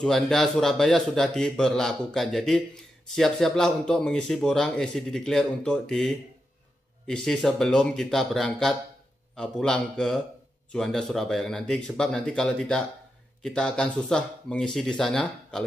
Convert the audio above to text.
Juanda Surabaya sudah diberlakukan. Jadi siap-siaplah untuk mengisi borang ECD Declare untuk diisi sebelum kita berangkat pulang ke Juanda Surabaya nanti, sebab nanti kalau tidak kita akan susah mengisi di sana. Kalau